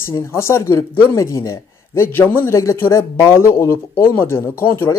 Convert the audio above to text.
Hasar görüp görmediğine ve camın regülatöre bağlı olup olmadığını kontrol.